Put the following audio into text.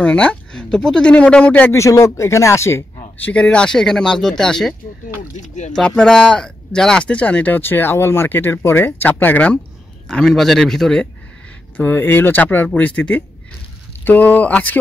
না তো প্রতিদিনই মোটামুটি 100-200 লোক এখানে আসে, শিকারীরা আসে, এখানে মাছ ধরতে আসে। তো আপনারা যারা আসতে চান, এটা হচ্ছে আওয়াল মার্কেটের পরে চাপড়া গ্রাম, আমিন বাজারের ভিতরে। তো এই হলো চাপড়ার পরিস্থিতি। তো আজকে।